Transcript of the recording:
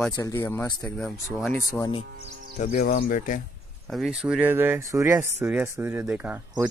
हवा चल रही है मस्त एकदम सुहानी सुहानी। तो अभी हवा में बैठे हैं। अभी सूर्योदय सूर्योदय कहाँ हो।